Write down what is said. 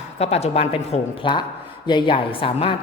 ก็ปัจจุบันเป็นโถงพระใหญ่ ๆ สามารถ